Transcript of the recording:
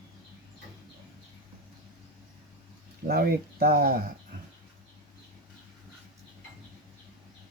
ลาวเอ็กต้า